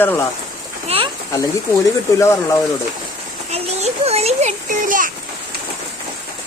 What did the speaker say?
പറഞ്ഞോളാ. അല്ലെങ്കിൽ കൂലി കിട്ടൂല പറഞ്ഞോളാ അവരോട്. അല്ലെങ്കിൽ കൂലി കിട്ടൂല.